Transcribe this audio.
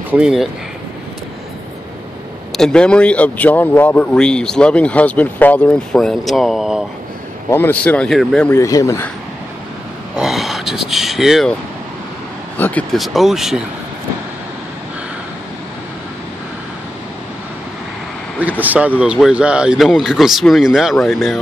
Clean it. In memory of John Robert Reeves, loving husband, father, and friend. Aw. Well, I'm going to sit on here in memory of him and oh, just chill. Look at this ocean. Look at the size of those waves. Ah, no one could go swimming in that right now.